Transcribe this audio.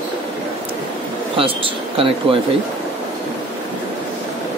First connect Wi-Fi.